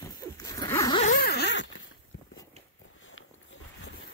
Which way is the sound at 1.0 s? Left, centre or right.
Left.